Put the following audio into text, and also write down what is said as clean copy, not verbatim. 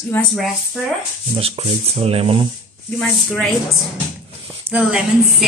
You must rasper. You must grate the lemon. You must grate the lemon.